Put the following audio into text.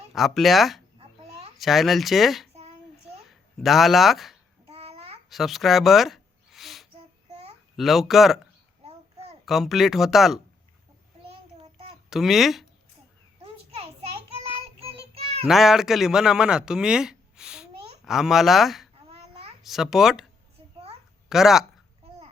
आपल्या चॅनलचे 10 लाख सबस्क्रायबर लवकर कंप्लीट होताल. तुम्ही नाही अडकली. म्हणा म्हणा, तुम्ही आम्हाला सपोर्ट करा.